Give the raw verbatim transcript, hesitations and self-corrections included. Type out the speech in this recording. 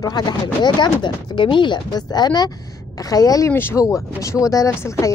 حاجة حلوة. هي جامدة جميلة، بس أنا خيالي مش هو مش هو ده نفس الخيال.